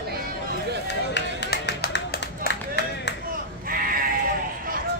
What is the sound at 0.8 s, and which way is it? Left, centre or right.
Music, left.